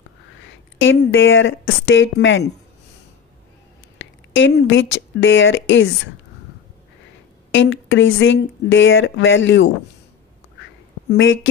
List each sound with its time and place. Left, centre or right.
0.7 s speech: left
4.0 s a sound: left
5.2 s speech: left
7.5 s speech: left
11.1 s speech: left